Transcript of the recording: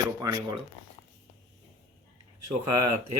પાણીવાળો ચોખા.